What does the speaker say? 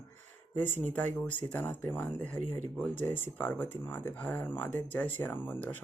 জয় শ্রী নিতাই গৌর সীতানাথ প্রেমানন্দে হরি হরি বল। জয় শ্রী পার্বতী মহাদেব, হর হর মহাদেব, জয় শ্রী রাম বন্ধুরা।